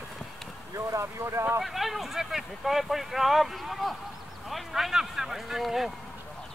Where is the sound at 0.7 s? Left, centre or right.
Right.